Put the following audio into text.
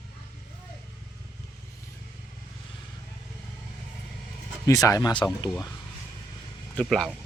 มีสายมาสองตัว หรือเปล่า